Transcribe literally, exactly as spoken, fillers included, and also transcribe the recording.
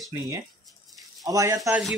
नहीं है। अब आ जाता है।